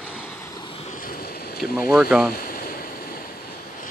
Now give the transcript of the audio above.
Get my work on.